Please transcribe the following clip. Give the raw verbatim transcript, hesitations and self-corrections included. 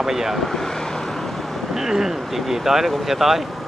Bây giờ. Chuyện gì tới nó cũng sẽ tới.